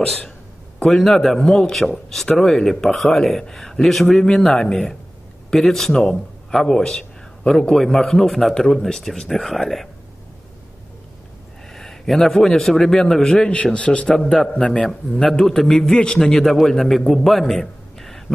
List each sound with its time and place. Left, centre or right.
0.8 s a man's voice: centre
11.7 s a man's voice: centre
13.5 s speech: left
14.0 s speech: centre
14.6 s a man's voice: centre